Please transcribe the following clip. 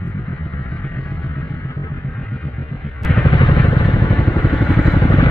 (no speech)